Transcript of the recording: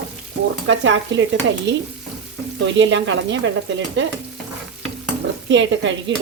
കൂർക്ക ചാക്കിലിട്ട് തല്ലി തൊലിയെല്ലാം കളഞ്ഞ് വെള്ളത്തിലിട്ട് വൃത്തിയായിട്ട് കഴുകി.